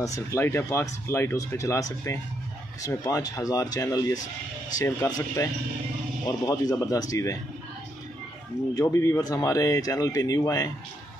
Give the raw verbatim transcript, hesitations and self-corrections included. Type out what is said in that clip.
Satellite है, पाक satellite, उस पर चला सकते हैं। इसमें पाँच हज़ार चैनल ये सेव कर सकता है और बहुत ही ज़बरदस्त चीज़ है। जो भी व्यूवर्स हमारे चैनल पे न्यू आए।